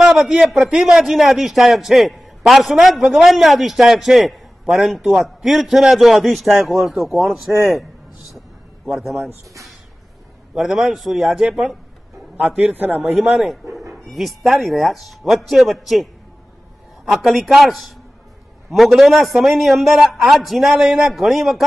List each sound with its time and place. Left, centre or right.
0.0 s a man's voice: centre
8.4 s a sound: centre
10.5 s a man's voice: centre
11.4 s a man's voice: centre; by 13.1 s right
13.3 s a man's voice: centre